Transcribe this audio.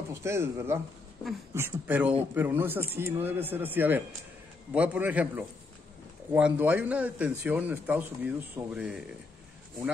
Para ustedes, ¿verdad? Pero no es así, no debe ser así. A ver, voy a poner un ejemplo. Cuando hay una detención en Estados Unidos sobre una